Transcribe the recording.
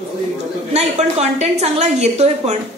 नाही, पण कॉन्टेंट चांगला येतोय पण.